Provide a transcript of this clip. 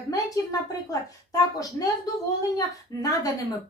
Предметів, наприклад, також невдоволення наданими.